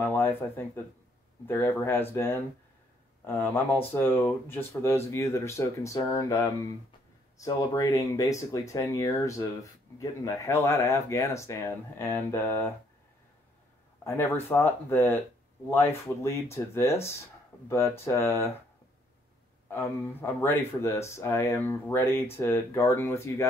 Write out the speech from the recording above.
My life, I think, that there ever has been. I'm also, just for those of you that are so concerned, I'm celebrating basically 10 years of getting the hell out of Afghanistan. And I never thought that life would lead to this, but I'm ready for this. I am ready to garden with you guys.